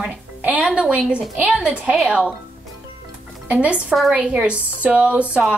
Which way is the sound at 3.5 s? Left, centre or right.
Right.